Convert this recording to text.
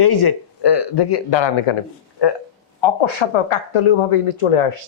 এই যে দেখি দাঁড়ান এখানে, অকস্মাৎ কাকতালীয় ভাবে ইনি চলে।